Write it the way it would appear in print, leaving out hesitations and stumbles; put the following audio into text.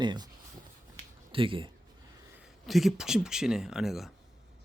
되게 푹신푹신해 안에가.